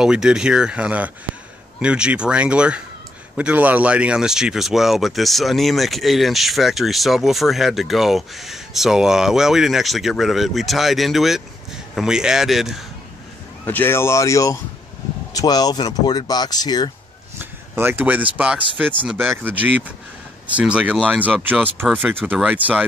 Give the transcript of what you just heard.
What we did here on a new Jeep Wrangler. We did a lot of lighting on this Jeep as well, but this anemic 8-inch factory subwoofer had to go. So, well, we didn't actually get rid of it. We tied into it and we added a JL Audio 12 in a ported box here. I like the way this box fits in the back of the Jeep. Seems like it lines up just perfect with the right side.